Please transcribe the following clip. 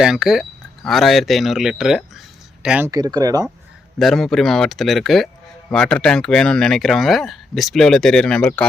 டேங்க்கு 6500 litre. Tank இருக்கிற இடம் தருமபுரி மாவட்டத்தில் இருக்குது. வாட்டர் டேங்க் வேணும்னு நினைக்கிறவங்க டிஸ்பிளேவில் தெரியிற நம்பருக்கு கால்.